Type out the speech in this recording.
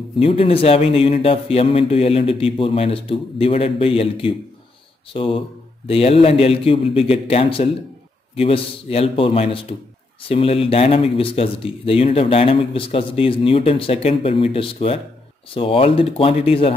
Newton is having the unit of m into L into T power minus 2 divided by L cube. So the L and L cube will be get cancelled, give us L power minus 2. Similarly, dynamic viscosity. The unit of dynamic viscosity is Newton second per meter square. So all the quantities are